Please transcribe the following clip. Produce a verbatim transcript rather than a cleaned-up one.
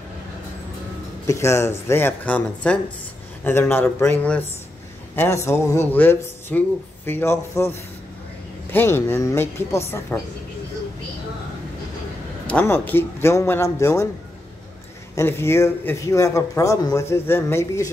Because they have common sense and they're not a brainless asshole who lives to feed off of pain and make people suffer. I'm gonna keep doing what I'm doing. And if you if you have a problem with it, then maybe you should.